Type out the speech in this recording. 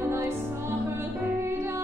I saw her lay down.